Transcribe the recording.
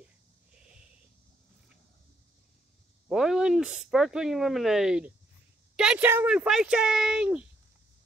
Boylan sparkling lemonade. That's so refreshing!